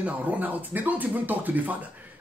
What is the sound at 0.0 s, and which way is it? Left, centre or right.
Speech, right.